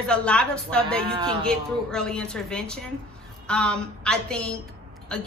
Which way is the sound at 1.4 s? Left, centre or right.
Centre.